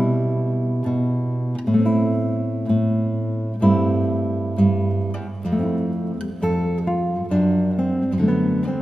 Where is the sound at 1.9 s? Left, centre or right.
Centre.